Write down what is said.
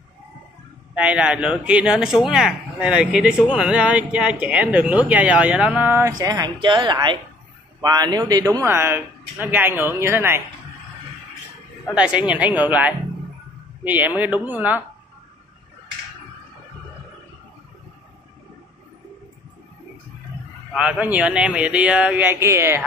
Đây là lựa khi nó xuống nha, đây là khi nó xuống là nó chẻ đường nước ra rồi, do đó nó sẽ hạn chế lại. Và nếu đi đúng là nó gai ngược như thế này, chúng ta sẽ nhìn thấy ngược lại, như vậy mới đúng nó. Rồi có nhiều anh em thì đi gai kia.